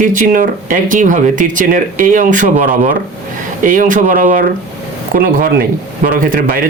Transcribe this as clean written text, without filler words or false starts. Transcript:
তীর চিহ্নর একইভাবে তীর চিহ্নের এই অংশ বরাবর কোনো ঘর নেই, বর্গক্ষেত্রের বাইরে।